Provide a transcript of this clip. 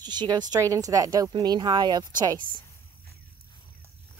She goes straight into that dopamine high of chase.